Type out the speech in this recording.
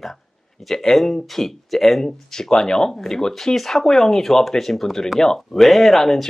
이제 NT, 이제 N 직관형, 그리고 T 사고형이 조합되신 분들은요, 왜? 라는